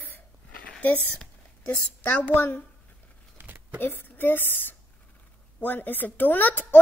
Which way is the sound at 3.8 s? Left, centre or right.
Left.